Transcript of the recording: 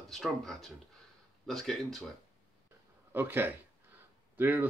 The strum pattern. Let's get into it. Okay, there are the